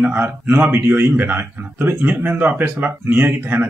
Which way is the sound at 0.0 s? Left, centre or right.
Right.